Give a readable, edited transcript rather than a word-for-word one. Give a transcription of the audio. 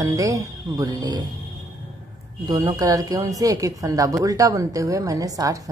फंदे बुन लिए। दोनों कलर के उनसे एक एक फंदा उल्टा बुनते हुए मैंने 60।